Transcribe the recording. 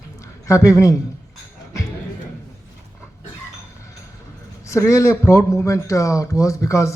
Happy evening. It's really a proud moment to us because